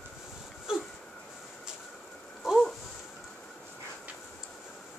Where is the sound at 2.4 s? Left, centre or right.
Centre.